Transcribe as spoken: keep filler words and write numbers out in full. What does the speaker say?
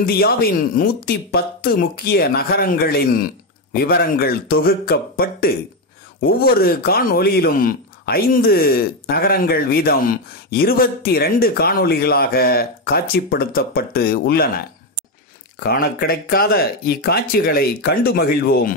இந்தியாவின் நூத்தி பத்து முக்கிய நகரங்களின் விவரங்கள் தொகுக்கப்பட்டு ஒவ்வொரு காணொளியிலும் ஐந்து நகரங்கள் வீதம் இருபத்தி இரண்டு காணொளிகளாக காட்சிப்படுத்தப்பட்டு உள்ளன. காண கிடைக்காத இக்காட்சிகளை கண்டு மகிழ்வோம்.